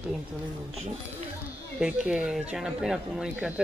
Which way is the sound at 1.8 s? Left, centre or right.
Centre.